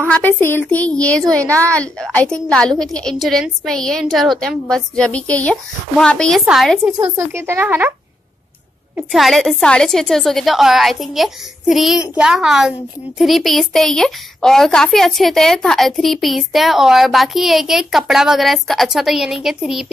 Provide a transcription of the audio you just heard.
वहाँ पे सेल थी। ये जो है ना I think Lalu खेत के इंट्रेंस में ये इंटर होते हैं बस जबी के ये, वहाँ पे ये 650 के थे ना, है ना, 650-600 के थे। और I think ये 3 पीस थे ये, और काफ़ी अच्छे थे, 3 पीस थे। और बाकी ये कि कपड़ा वगैरह इसका अच्छा था, ये नहीं कि 3।